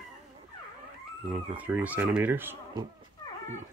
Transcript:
Go for 3 centimeters.